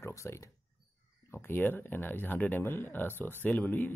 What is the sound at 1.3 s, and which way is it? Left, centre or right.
Speech, left.